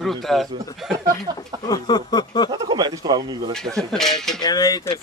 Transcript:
Brutál. Hát akkor mehet is tovább a művelet, tessék. Csak emeljétek.